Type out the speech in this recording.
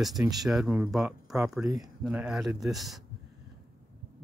Existing shed when we bought property. Then I added this.